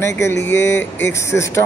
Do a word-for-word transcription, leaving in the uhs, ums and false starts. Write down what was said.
के लिए एक सिस्टम।